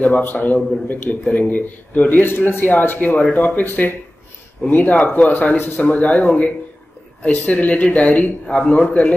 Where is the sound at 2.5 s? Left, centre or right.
Left.